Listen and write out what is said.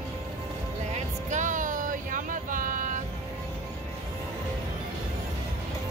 Let's go, Yaamava.